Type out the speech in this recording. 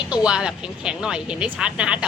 ตัวแบบแข็งๆหน่อยเห็นได้ชัดนะคะแต่